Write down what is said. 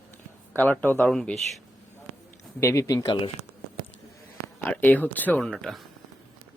কালারটাও দারুণ বেশ, baby pink colour. আর এই হচ্ছে ওড়নাটা।